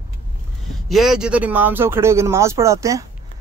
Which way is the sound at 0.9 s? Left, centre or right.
Centre.